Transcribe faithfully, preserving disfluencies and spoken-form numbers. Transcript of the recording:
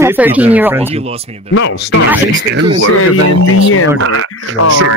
A thirteen-year-old. You lost me there. No, stop. Saying the N word.